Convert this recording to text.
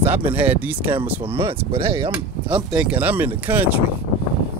I've been had these cameras for months, but hey, I'm thinking I'm in the country.